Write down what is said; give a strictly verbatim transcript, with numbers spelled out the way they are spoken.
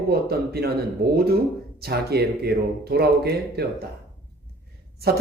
퍼부었던 비난은 모두 자기에게로 돌아오게 되었다.